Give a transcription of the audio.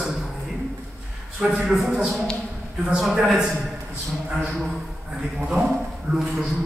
Travailler, soit ils le font de façon alternative. Ils sont un jour indépendants, l'autre jour.